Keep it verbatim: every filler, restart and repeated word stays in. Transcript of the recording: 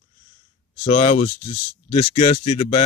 So I was just disgusted about.